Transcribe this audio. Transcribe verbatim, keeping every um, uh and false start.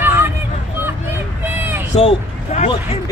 So, look.